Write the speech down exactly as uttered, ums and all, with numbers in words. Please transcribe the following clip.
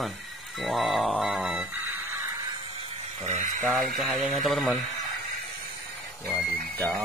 Wow, keren sekali cahayanya teman-teman. Wadidaw.